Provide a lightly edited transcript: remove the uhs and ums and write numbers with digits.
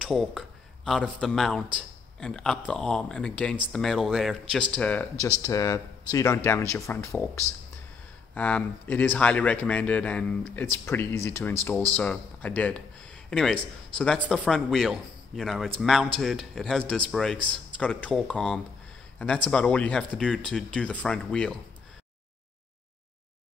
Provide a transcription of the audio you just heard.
torque out of the mount and up the arm and against the metal there, just so you don't damage your front forks. It is highly recommended and it's pretty easy to install, so I did. Anyways, so that's the front wheel. You know, it's mounted, it has disc brakes, it's got a torque arm, and that's about all you have to do to do the front wheel.